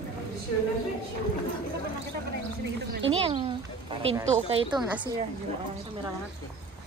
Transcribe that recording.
Ini yang pintu ke itu nggak sih? Iya, gila, orang itu merah banget.